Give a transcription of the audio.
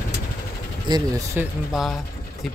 It is sitting by the